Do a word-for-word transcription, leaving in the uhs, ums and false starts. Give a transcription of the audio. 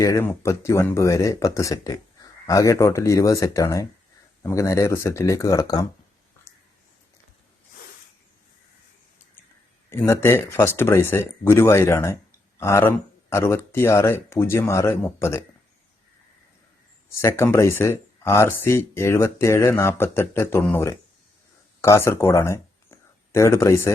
ഏഴ് മുപ്പത്തി ഒൻപത് വരെ പത്ത് സെറ്റ്. ആകെ ടോട്ടൽ ഇരുപത് സെറ്റാണ്. നമുക്ക് നേരെ റിസൾട്ടിലേക്ക് കടക്കാം. ഇന്നത്തെ ഫസ്റ്റ് പ്രൈസ് ഗുരുവായൂരാണ്. ആർ എം അറുപത്തി ആറ് പൂജ്യം ആറ് മുപ്പത്. Second prize R C എഴുപത്തിയേഴ് നാൽപ്പത്തെട്ട് തൊണ്ണൂറ്, കാസർഗോഡാണ്. Third prize.